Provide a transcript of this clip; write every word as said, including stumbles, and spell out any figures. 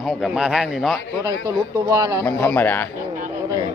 เฮากับมาทางนี้เนาะ ตัวใดตัวลุบตัวว่าล่ะ มันธรรมดา ตัวใด